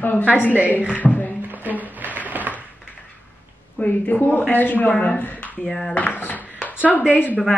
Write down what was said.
Oh, Hij is leeg. Oké, top. Oei, dit mag Cool ash misschien wel brown. weg. Ja, dat is... Zou ik deze bewaren?